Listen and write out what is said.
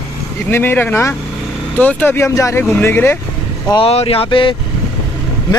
इतने में ही रखना। तो दोस्तों अभी हम जा रहे हैं घूमने के लिए और यहाँ पे मैं।